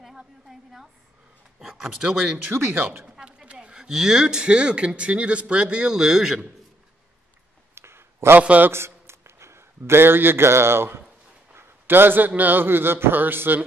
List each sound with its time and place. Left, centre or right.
1.6 s speech: centre
2.7 s speech: right
3.2 s speech: right
7.7 s a sound: right
8.4 s speech: right
8.7 s a man's voice: right
11.5 s a sound: right
12.4 s speech: right